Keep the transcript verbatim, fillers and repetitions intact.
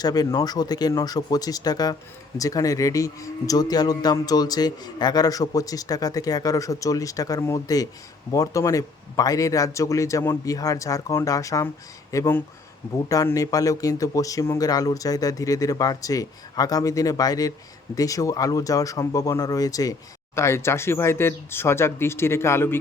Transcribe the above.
হিসাবে নশো থেকে নশো পঁচিশ টাকা, যেখানে রেডি জ্যোতি আলুর দাম চলছে এগারোশো পঁচিশ টাকা থেকে এগারোশো চল্লিশ টাকার মধ্যে। বর্তমানে বাইরের রাজ্যগুলি যেমন বিহার, ঝাড়খণ্ড, আসাম এবং ভুটান, নেপালেও কিন্তু পশ্চিমবঙ্গের আলুর চাহিদা ধীরে ধীরে বাড়ছে। আগামী দিনে বাইরের দেশেও আলু যাওয়ার সম্ভাবনা রয়েছে। তাই চাষি ভাইদের সজাগ দৃষ্টি রেখে আলু।